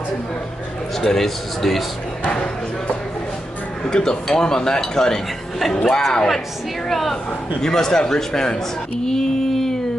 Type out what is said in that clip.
It's Denny's, it's Dee's. Look at the form on that cutting. Wow. Too much syrup. You must have rich parents. Ew.